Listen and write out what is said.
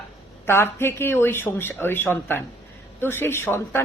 তার থেকে ওই সন্তান, তো সেই সন্তান।